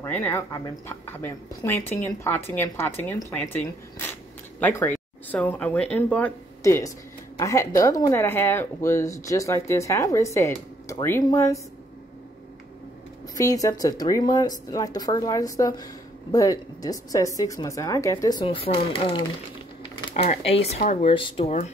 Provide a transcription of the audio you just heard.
Ran out. I've been planting and potting and potting and planting like crazy. So I went and bought this. I had the other one that I had was just like this. However, it said 3 months, feeds up to 3 months, like the fertilizer stuff. But this says 6 months, and I got this one from our Ace Hardware store.